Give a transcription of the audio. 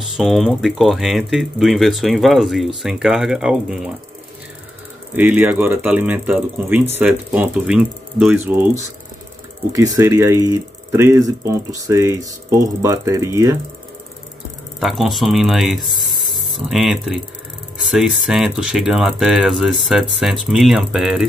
Consumo de corrente do inversor em vazio, sem carga alguma. Ele agora está alimentado com 27,22 volts, o que seria aí 13,6 por bateria. Está consumindo aí entre 600 chegando até às vezes 700 mAh.